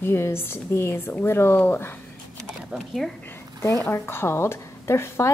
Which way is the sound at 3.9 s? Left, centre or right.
Left.